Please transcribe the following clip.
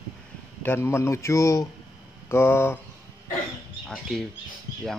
Dan menuju ke aki yang